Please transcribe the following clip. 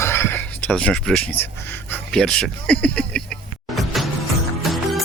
Czas wziąć prysznic. Pierwszy.